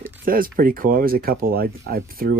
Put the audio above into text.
So that's pretty cool. I was a couple I threw